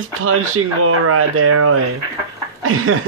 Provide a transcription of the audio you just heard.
Punching ball right there, oi.